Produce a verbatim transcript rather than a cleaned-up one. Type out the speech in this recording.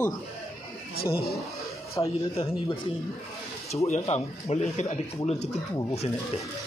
Saya, saya datang sini biasanya cukup jarang, melainkan ada keperluan tertentu baru saya naik atas.